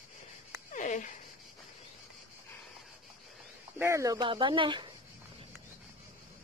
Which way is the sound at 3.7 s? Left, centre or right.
Centre.